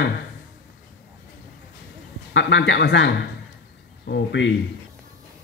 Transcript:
អត់បានចាក់វ៉ាក់សាំងអូ2។